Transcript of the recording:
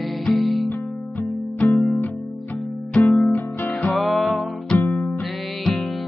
Carved.